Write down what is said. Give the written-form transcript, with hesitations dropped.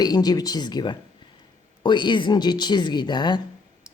İnce bir çizgi var. O ince çizgiden.